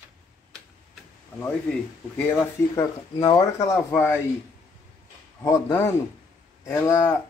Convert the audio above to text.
Pra nós ver, porque ela fica, na hora que ela vai rodando, ela